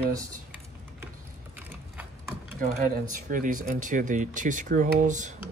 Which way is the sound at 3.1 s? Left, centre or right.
Right.